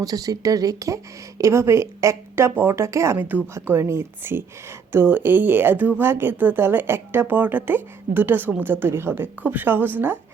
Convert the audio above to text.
শিটটা রেখে এভাবে একটা পরোটাকে আমি দুভাগ করে নিচ্ছি। তো এই দুভাগে তো তাহলে একটা পরোটাতে দুটো সমোসা তৈরি হবে। খুব সহজ না?